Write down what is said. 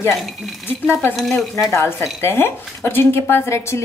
या जितना पसंद है उतना डाल सकते हैं। और जिनके पास रेड चिली